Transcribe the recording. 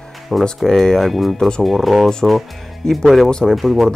algún trozo borroso, y podríamos también pues guardar.